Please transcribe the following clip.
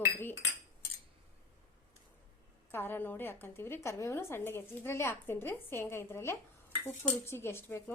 ಕೊಬ್ಬರಿ, ಖಾರ ನೋಡಿ ಹಾಕಂತೀವಿ ರೀ. ಕರಿಬೇವನ್ನು ಸಣ್ಣಗೆ ಹೆಚ್ಚಿ ಇದರಲ್ಲೇ ಹಾಕ್ತೀನಿ ರೀ. ಶೇಂಗಾ ಇದರಲ್ಲೇ. ಉಪ್ಪು ರುಚಿಗೆ ಎಷ್ಟು ಬೇಕು.